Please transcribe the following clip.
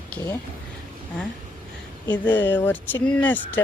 Okay, இது ஒரு சின்ன ஸ்டெப்.